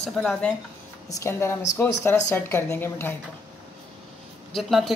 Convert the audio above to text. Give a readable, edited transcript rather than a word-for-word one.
से फैला दें। इसके अंदर हम इसको इस तरह सेट कर देंगे मिठाई को। जितना थिक।